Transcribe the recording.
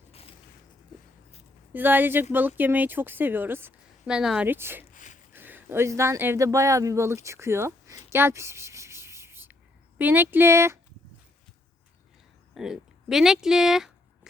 Biz ailecek balık yemeyi çok seviyoruz. Ben hariç. O yüzden evde bayağı bir balık çıkıyor. Gel pis pis pis pis pis. Benekli. Benekli.